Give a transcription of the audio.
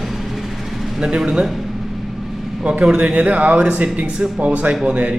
എന്നിട്ട് ഇവിടുന്ന് ഓക്കെ കൊടുത്തു കഴിഞ്ഞാൽ ആ ഒരു സെറ്റിങ്സ് പൗസായി പോകുന്നതായിരിക്കും.